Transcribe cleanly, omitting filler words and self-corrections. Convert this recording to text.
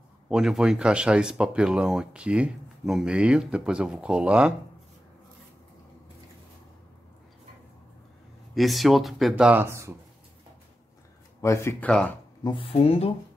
Onde eu vou encaixar esse papelão aqui no meio, depois eu vou colar. Esse outro pedaço vai ficar no fundo.